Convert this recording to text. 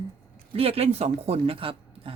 เรียกเล่นสองคนนะครับ